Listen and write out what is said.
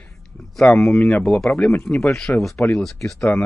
Там у меня была проблема небольшая, воспалилась киста на